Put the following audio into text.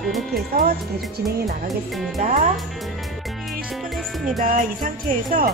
이렇게 해서 계속 진행해 나가겠습니다. 10분 했습니다. 이 상태에서.